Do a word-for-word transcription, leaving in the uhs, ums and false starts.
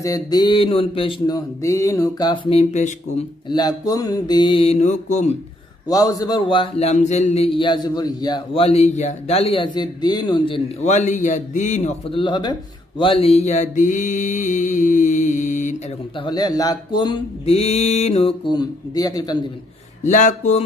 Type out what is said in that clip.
দিনুন পেশ নু, দিনু কাফ মিম পেশ কুম, লাকুম দিনুকুম। ওয়াও জবর ওয়া, লাম জেল্লি, ইয়া জবর ইয়া, ওয়ালিয়া, দালিয়া জে দিনুন জেন্নি, ওয়ালিয়া দিন, ওয়াকফুদুল্লাহ হবে ওয়ালিয়া দিন, এরকম। তাহলে লাকুম দিনুকুম দিয়ে এক টান দিবেন, লাকুম।